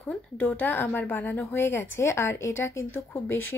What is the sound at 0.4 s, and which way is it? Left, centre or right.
A woman's voice, left.